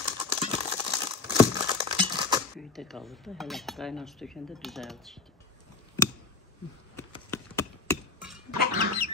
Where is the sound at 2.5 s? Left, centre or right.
Centre.